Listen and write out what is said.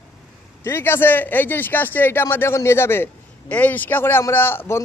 ঠিক আছে, এই যে রিক্সা আসছে, এটা আমাদের এখন নিয়ে যাবে। এই রিক্সা করে আমরা।